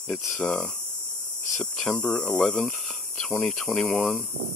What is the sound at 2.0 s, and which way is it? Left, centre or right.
Speech, centre.